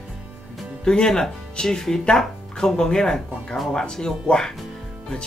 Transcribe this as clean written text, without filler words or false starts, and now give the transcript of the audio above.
Tuy nhiên là chi phí đắt không có nghĩa là quảng cáo của bạn sẽ hiệu quả.